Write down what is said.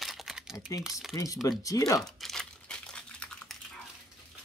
I think it's Prince Vegeta.